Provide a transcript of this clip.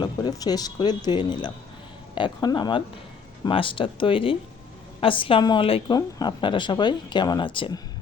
করে ফ্রেশ করে ধুয়ে নিলাম। এখন আমার মাছটা তৈরি। আসসালামু আলাইকুম, আপনারা সবাই কেমন আছেন?